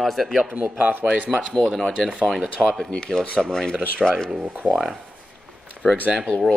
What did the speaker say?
That the optimal pathway is much more than identifying the type of nuclear submarine that Australia will require. For example,